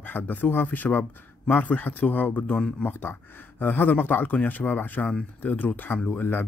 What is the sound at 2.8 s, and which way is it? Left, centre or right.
Speech, left.